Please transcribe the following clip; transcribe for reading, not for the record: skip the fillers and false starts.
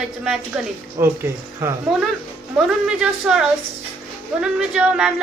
Maths, गणित. Okay, हां. म्हणून मी जेव्हा मॅमला.